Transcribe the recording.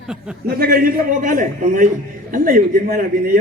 ഇന്നത്തെ കഴിഞ്ഞിട്ടുള്ള പോക്കാല്ലേ? നന്നായി. നല്ല യോഗ്യന്മാർ അഭിനയം.